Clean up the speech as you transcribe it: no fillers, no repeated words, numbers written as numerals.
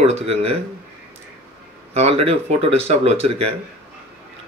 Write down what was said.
எடுத்துக்கோங்க. நான் ஆல்ரெடி ஒரு ஃபோட்டோ டெஸ்க்டாப்பில் வச்சுருக்கேன்.